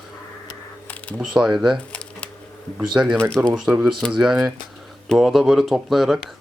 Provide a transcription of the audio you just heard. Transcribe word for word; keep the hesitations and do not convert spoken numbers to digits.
Bu sayede güzel yemekler oluşturabilirsiniz. Yani doğada böyle toplayarak.